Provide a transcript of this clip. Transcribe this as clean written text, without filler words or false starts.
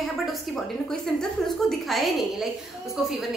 है, बट उसकी बॉडी ने कोई सिम्टम्स उसको दिखाए नहीं, लाइक उसको फीवर।